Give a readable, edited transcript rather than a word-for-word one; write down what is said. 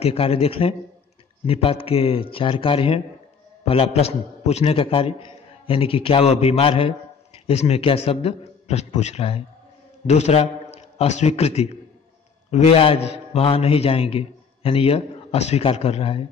के कार्य देख लें। निपात के चार कार्य हैं। पहला प्रश्न पूछने का कार्य, यानी कि क्या वह बीमार है, इसमें क्या शब्द प्रश्न पूछ रहा है। दूसरा अस्वीकृति, वे आज वहाँ नहीं जाएंगे, यानी यह अस्वीकार कर रहा है।